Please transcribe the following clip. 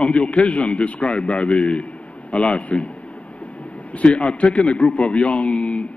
On the occasion described by the Alaafin, you see, I've taken a group of young